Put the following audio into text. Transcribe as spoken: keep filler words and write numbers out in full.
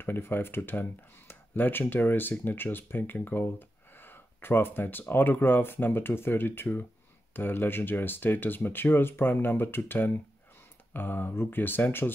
twenty-five to ten, Legendary Signatures, pink and gold, Draft Nights Autograph, number two thirty-two, the Legendary Status Materials Prime, number two ten, uh, Rookie Essentials.